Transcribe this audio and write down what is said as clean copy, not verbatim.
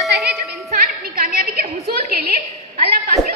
है जब इंसान अपनी कामयाबी के हुसूल के लिए अल्लाह पाक के।